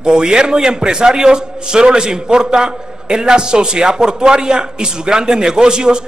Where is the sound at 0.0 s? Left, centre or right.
Right.